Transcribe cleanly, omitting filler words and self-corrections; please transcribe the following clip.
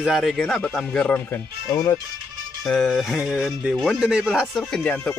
ዛሬ ገና በጣም ገረምከን እውነት። እንዴ ወንድ ነኝ ብለህ አሰብክ እንዴ አንተ?